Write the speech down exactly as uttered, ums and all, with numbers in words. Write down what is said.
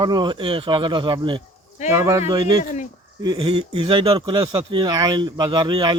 এখনো খেওয়াঘাটের সামনে একবারে দৈনিক হিসাইডর কলেজ ছাত্রী আইন বাজারি আইন।